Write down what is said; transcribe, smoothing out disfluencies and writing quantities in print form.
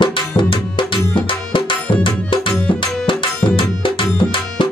(no speech)